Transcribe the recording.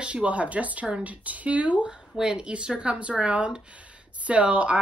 She will have just turned 2 when Easter comes around. So